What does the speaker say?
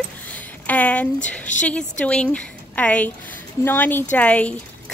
and she is doing a 90-day